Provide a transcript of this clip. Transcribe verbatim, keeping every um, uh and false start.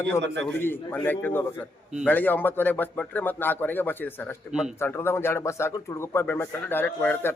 ಹೋಗ್ಬೇಕು ಸರ್, ಹುಡುಗಿ ಮೊನ್ನೆ ಹೋಗ್ಬೇಕು ಸರ್. ಬೆಳಗ್ಗೆ ಒಂಬತ್ತುವರೆಗೆ ಬಸ್ ಬಿಟ್ರೆ ಮತ್ತೆ ನಾಲ್ಕುವರೆಗೆ ಬಸ್ ಇದೆ ಸರ್ ಅಷ್ಟೇ. ಮತ್ತೆ ಸೆಂಟ್ರದಾಗ ಒಂದ್ ಎರಡು ಬಸ್ ಹಾಕೊಂಡು ಚುಡುಗುಪ್ಪ ಬೆಳ್ಮೆ ಡೈರೆಕ್ಟ್ ಓಡಾಡ್ತಾ.